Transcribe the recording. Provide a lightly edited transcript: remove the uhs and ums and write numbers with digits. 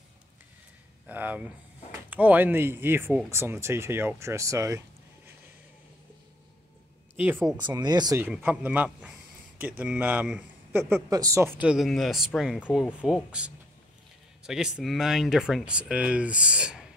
Oh, and the air forks on the TT Ultra. So air forks on there, so you can pump them up, get them a bit softer than the spring and coil forks. So I guess the main difference is